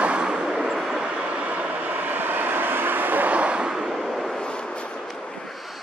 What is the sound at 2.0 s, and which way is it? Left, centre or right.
Vehicle, right.